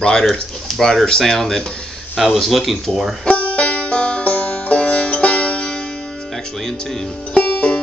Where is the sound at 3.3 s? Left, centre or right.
Left.